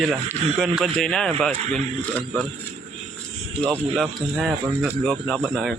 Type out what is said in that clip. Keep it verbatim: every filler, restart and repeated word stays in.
દુકાન પર જઈને આવ્યા, ભાવેશભાઈની દુકાન પર બ્લોગ બ્લોગ બનાવ્યા, પણ મેં બ્લોગ ના બનાવ્યો.